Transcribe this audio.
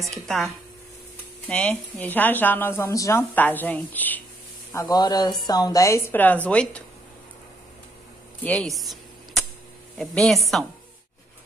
Que tá, né? E já já nós vamos jantar, gente. Agora são 10 para as 8. E é isso. É bênção.